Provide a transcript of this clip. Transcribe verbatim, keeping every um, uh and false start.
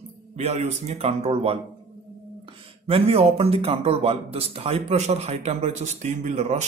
We are using a control valve. When we open the control valve, the high pressure, high temperature steam will rush.